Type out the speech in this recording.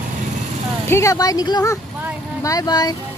ठीक है, बाय, निकलो। हाँ, बाय बाय।